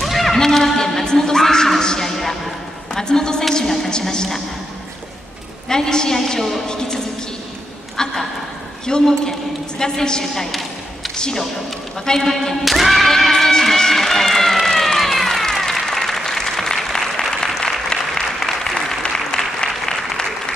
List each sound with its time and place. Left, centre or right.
0.0 s music: centre
1.8 s a sound: centre
2.9 s a sound: centre
4.0 s a woman's voice: centre
5.7 s a woman's voice: centre
8.0 s a woman's voice: centre
12.1 s a woman's voice: centre
12.7 s a sound: centre
13.1 s run: centre
17.6 s applause: centre